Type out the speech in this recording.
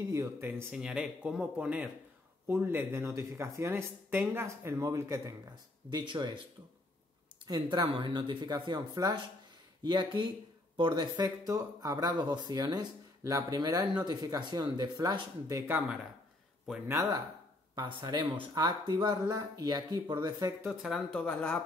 Vídeo te enseñaré cómo poner un LED de notificaciones tengas el móvil que tengas. Dicho esto, entramos en notificación flash y aquí por defecto habrá dos opciones. La primera es notificación de flash de cámara. Pues nada, pasaremos a activarla y aquí por defecto estarán todas las